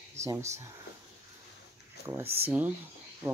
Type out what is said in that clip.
Fizemos, ficou assim.